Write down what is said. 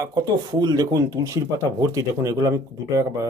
কত ফুল দেখুন, তুলসীর পাতা ভর্তি। দেখুন এগুলো আমি 2 টাকা।